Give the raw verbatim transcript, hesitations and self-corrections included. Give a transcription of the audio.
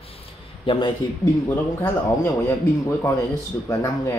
Dòng này thì pin của nó cũng khá là ổn nha mọi người nha. Pin của con này nó sẽ được là năm ngàn.